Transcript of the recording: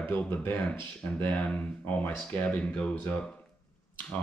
I build the bench, and then all my scabbing goes up.